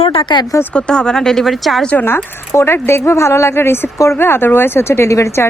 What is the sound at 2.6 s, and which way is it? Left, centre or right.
Speech, left.